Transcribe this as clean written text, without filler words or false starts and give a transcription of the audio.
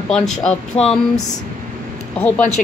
A bunch of plums, a whole bunch of